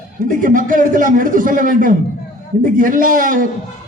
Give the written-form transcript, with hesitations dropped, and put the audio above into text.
இன்றைக்கு மக்களிடத்தில் நாம் எடுத்து சொல்ல வேண்டும். இன்றைக்கு எல்லா